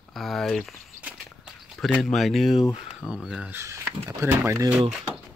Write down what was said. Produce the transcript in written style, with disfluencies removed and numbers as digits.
I put in my new, oh my gosh, I put in my new